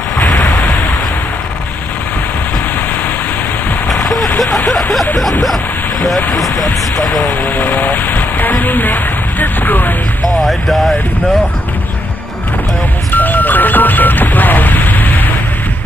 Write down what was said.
Matt just got stuck on a wall. Enemy mech destroyed. Oh, I died. No. I almost had him. Critical hit. Red.